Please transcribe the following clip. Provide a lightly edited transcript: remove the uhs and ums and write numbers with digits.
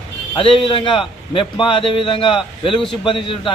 అదేవిధంగా మెప్మా, అదేవిధంగా వెలుగు సిబ్బంది.